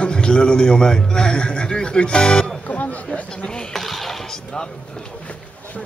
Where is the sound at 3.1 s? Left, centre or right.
Left.